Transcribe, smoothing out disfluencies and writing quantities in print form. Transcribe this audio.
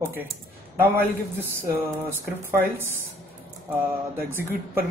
Okay, now I'll give this script files the execute